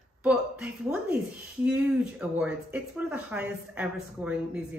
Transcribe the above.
But they've won these huge awards. It's one of the highest ever scoring New Zealand.